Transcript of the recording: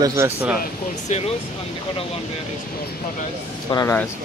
Restaurant. Yeah, called Celos, and the other one there is called Paradise. Paradise.